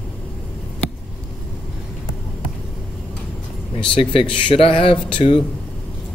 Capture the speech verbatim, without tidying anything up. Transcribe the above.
How many sig figs should I have? Two.